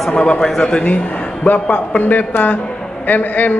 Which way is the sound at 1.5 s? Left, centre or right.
Left.